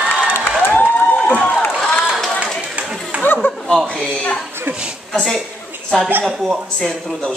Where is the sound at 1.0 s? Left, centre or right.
Left.